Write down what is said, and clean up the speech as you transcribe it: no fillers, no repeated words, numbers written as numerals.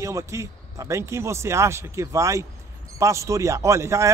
Aqui, tá bem? Quem você acha que vai pastorear? Olha, já